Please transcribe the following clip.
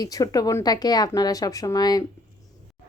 ছোট্ট বোনটাকে আপনারা সবসময়।